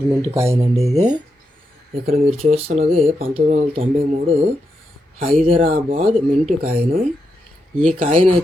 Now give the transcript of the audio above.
Mint coin అండి ఇది. ఇక్కడ మీరు చూస్తున్నది 1993 హైదరాబాద్ మింట్ కాయిన్. ఈ కాయిన్.